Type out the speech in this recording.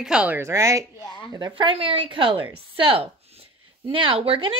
Colors, right? Yeah. The primary colors. So now we're going to